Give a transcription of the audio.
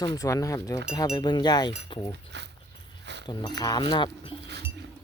ชมสวนนะครับ เดี๋ยวพาไปเบิ่งยายปลูก ต้นมะขามนะครับ